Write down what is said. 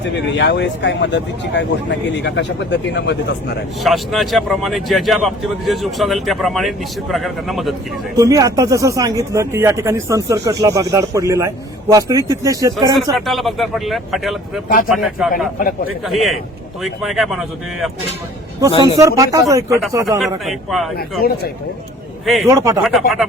वेगळी यावेळेस काय मदतीची काय घोषणा केली का? कशा पद्धतीनं मदत असणार आहे? शासनाच्या प्रमाणे ज्या ज्या बाबतीमध्ये जे नुकसान झाले त्याप्रमाणे निश्चित प्रकारे त्यांना मदत केली जाईल. तुम्ही आता जसं सांगितलं की या ठिकाणी सणसर कटला बगदाड पडलेला आहे, वास्तविक तिथल्या शेतकऱ्यांचा कटाला बगदार पडलेला आहे, फाट्याला तिथं एक हे आहे, तो एक काय म्हणायचो ते आपण तो सणसर फाटाच आहे, कटचा जाणारा. एक हे जोडफाटा. फाटा. फाटा.